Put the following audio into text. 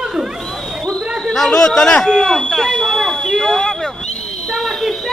Na luta, né?